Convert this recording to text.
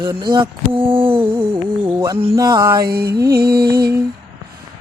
เนื้อคู่วันไหน